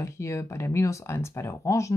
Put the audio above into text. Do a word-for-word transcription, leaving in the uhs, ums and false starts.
Hier bei der minus eins bei der Orangen.